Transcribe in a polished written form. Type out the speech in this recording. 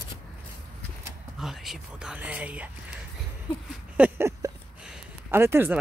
Ale się woda leje. Ale też zobacz.